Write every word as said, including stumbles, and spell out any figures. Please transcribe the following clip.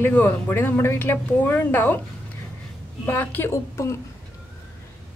ഗോതമ്പ് പൊടി നമ്മുടെ വീട്ടിലെപ്പോഴും ഉണ്ടാവും. ബാക്കി ഉപ്പും.